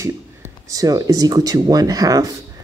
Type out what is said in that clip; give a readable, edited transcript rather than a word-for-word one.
So is equal to 1/2.